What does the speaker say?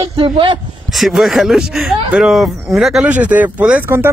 Sí, pues. Sí, pues, Calux. Pero mira, Calux, ¿podés contarme?